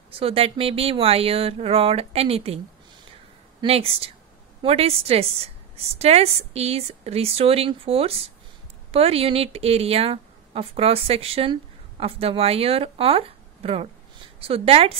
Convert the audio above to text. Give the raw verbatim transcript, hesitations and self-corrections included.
So that may be wire, rod, anything. Next, what is stress? Stress is restoring force per unit area of cross section of the wire or rod. So that